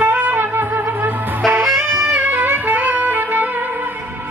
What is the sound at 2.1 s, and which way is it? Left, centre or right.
Music, right.